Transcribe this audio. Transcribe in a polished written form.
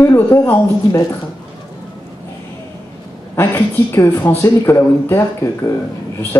L'auteur a envie d'y mettre. Un critique français, Nicolas Winter, que je salue.